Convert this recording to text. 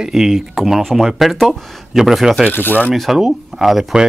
Y como no somos expertos, yo prefiero hacer esto y curarme en salud a después.